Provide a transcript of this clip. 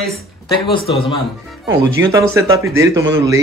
Até que é gostoso, mano. Bom, o Ludinho tá no setup dele, tomando leite.